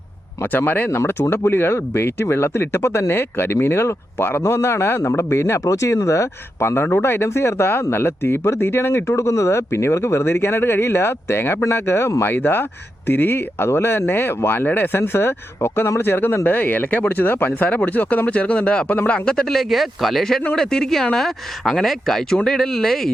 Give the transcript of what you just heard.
മച്ചന്മാരെ, നമ്മുടെ ചൂണ്ടപ്പുലികൾ ബെയ്റ്റ് വെള്ളത്തിലിട്ടപ്പോൾ തന്നെ കരിമീനുകൾ പറന്നു വന്നാണ് നമ്മുടെ ബെയ്റ്റിനെ അപ്രോച്ച് ചെയ്യുന്നത്. 12 കൂട്ടം ഐറ്റംസ് ചേർത്താൽ നല്ല തീപ്പൊരു തീറ്റയാണ് അങ്ങ് ഇട്ട് കൊടുക്കുന്നത്. പിന്നെ ഇവർക്ക് വെറുതെ ഇരിക്കാനായിട്ട് കഴിയില്ല. തേങ്ങാ പിണ്ണാക്ക്, മൈദ, തിരി, അതുപോലെ തന്നെ വാനിലയുടെ എസൻസ് ഒക്കെ നമ്മൾ ചേർക്കുന്നുണ്ട്. ഏലക്ക പൊടിച്ചത്, പഞ്ചസാര പൊടിച്ചതൊക്കെ നമ്മൾ ചേർക്കുന്നുണ്ട്. അപ്പോൾ നമ്മുടെ അങ്കത്തട്ടിലേക്ക് കലേഷേട്ടനും കൂടെ എത്തിയിരിക്കുകയാണ്. അങ്ങനെ കൈച്ചൂണ്ടയിടലിലെ.